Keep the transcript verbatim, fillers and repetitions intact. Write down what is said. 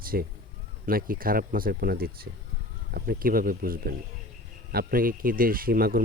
নাকি খারাপ মাছের পোনা দিচ্ছে, আপনি কিভাবে বুঝবেন? আপনাকে কি দেশি মাগুর?